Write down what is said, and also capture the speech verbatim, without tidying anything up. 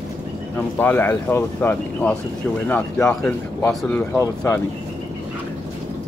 هم طالع على الحوض الثاني، واصل شوف هناك داخل، واصل للحوض الثاني.